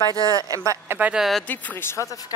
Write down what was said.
Bij de diepvries, schat. Even kijken.